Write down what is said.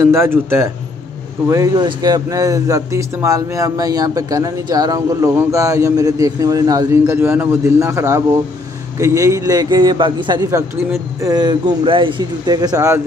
गंदा जूता है। तो वही जो इसके अपने ज़ाती इस्तेमाल में, अब मैं यहाँ पे कहना नहीं चाह रहा हूँ कि लोगों का या मेरे देखने वाले नाज़रीन का जो है ना वो दिल ना ख़राब हो कि यही लेके ये बाकी सारी फैक्ट्री में घूम रहा है इसी जूते के साथ।